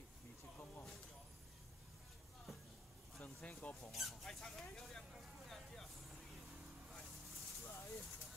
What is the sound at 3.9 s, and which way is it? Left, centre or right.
Speech, centre.